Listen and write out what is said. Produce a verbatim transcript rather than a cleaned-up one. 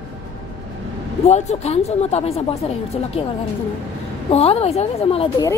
बोल्छु, खान्छु, म तपाईँसँग बसेर हेर्छु ल के गर्दो रहेछ। हद भइसक्यो मलाई धेरै।